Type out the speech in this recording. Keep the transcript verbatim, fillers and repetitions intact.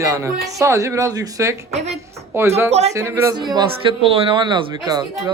Yani. Sadece biraz yüksek. Evet. O yüzden Çok kolay senin biraz temizliyor. Basketbol oynaman lazım İka. Eskiden.